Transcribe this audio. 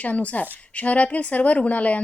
नुसार शहरातील सर्व रुग्णालयां.